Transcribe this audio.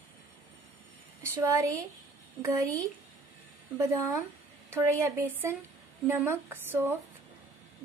छुहारे, गरी, बदाम, थोह्ड़ा जेहा बेसन, नमक, सौंफ।